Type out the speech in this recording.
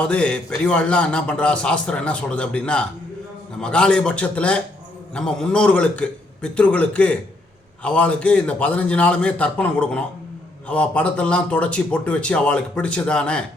அதாவது பெரியவாள்லாம் என்ன பண்ணுறா, சாஸ்திரம் என்ன சொல்கிறது அப்படின்னா, இந்த மகாலய பட்சத்தில் நம்ம முன்னோர்களுக்கு பித்ருக்களுக்கு அவளுக்கு இந்த 15 நாளுமே தர்ப்பணம் கொடுக்கணும். அவள் படத்தெல்லாம் தொடச்சி பொட்டு வச்சு அவளுக்கு பிடிச்சதான.